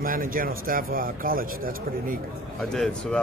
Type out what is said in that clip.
Command and General Staff College. That's pretty neat. I did. So that